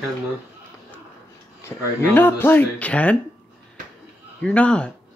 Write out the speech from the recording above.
Ken, though. Right, you're not playing Ken? You're not.